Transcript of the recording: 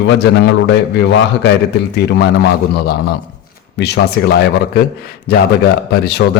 യുവജനങ്ങളുടെ വിവാഹ കാര്യത്തിൽ തീരുമാനമാകുന്നതാണ്. വിശ്വാസികളായവർക്ക് ജാതക പരിശോധന.